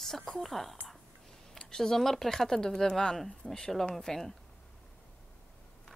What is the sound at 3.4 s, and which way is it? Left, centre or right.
Speech, left.